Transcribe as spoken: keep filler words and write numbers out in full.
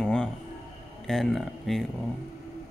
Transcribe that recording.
Yan na, amigo.